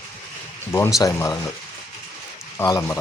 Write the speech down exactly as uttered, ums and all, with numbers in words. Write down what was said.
Bonsai மரங்கள், ஆலமரம்.